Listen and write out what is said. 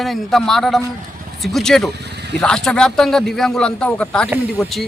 ఇంత మాట్లాడడం సిగ్గుచేటు. ఈ రాష్ట్ర వ్యాప్తంగా దివ్యాంగులంతా ఒక తాటి మీదకి వచ్చి.